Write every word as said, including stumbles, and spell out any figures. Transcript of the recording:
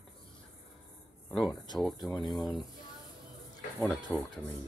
I don't want to talk to anyone. I want to talk to me.